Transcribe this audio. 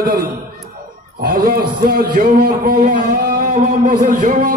Қазақстан Жомарт бала аман болса, Жомарт.